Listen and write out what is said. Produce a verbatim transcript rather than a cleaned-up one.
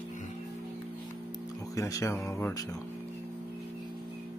Okay na siya mga birds. Oh.